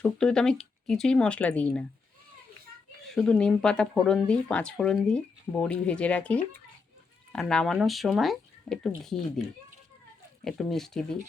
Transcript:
শুক্তোতে আমি কিছুই মশলা দিই না, শুধু নিম পাতা ফোড়ন দিই, পাঁচ ফোড়ন দিই, বড়ি ভেজে রাখি, আর নামানোর সময় একটু ঘি দিই, একটু মিষ্টি দিই।